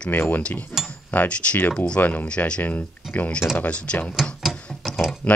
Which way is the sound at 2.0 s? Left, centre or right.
Left.